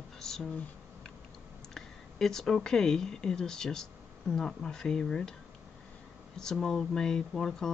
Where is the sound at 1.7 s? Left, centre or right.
Centre.